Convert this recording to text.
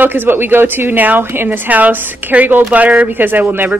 Milk is what we go to now in this house. Kerrygold butter, because I will never